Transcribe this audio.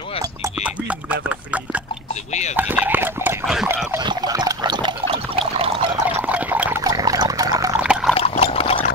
Show us the way. We never flee. The way of the enemy. I'm absolutely correct that.